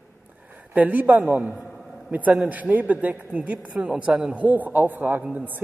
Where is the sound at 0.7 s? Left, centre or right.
Right.